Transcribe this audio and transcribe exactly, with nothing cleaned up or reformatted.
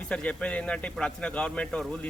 Officer చెప్పేది ఏంటంటే, ఇప్పుడు వచ్చిన గవర్నమెంట్ రూల్.